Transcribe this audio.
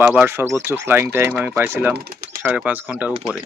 বাবার সর্বোচ্চ flying time আমি পাইছিলাম 5.5 ঘন্টার উপরে।